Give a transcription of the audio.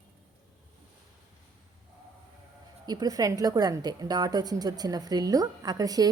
ఇప్పుడు ఫ్రంట్లో కూడా అంతే, డాట్ వచ్చిన చోట చిన్న ఫ్రిల్లు, అక్కడ షేప్.